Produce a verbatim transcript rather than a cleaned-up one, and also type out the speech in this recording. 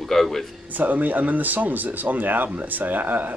Go with. So I mean, I mean the songs that's on the album, let's say, uh,